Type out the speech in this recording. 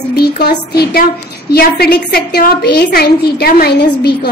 B cos theta, या फिर लिख सकते हो आप a sine theta minus b cos।